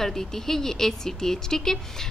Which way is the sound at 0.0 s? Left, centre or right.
Centre.